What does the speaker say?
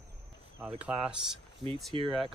The class meets here at